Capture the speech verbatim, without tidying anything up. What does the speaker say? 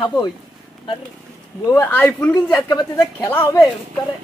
খাবোই। আর বউ আইফোন কিনছে, আজকে বাচ্চা খেলা হবে করে।